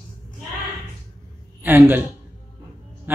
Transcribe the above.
Angle.